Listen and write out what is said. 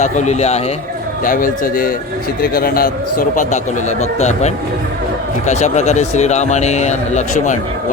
दाखवलेली आहे. त्यावेळचं जे चित्रीकरणात स्वरूपात दाखवलेलं आहे, बघतोय आपण की कशा प्रकारे श्रीराम आणि लक्ष्मण.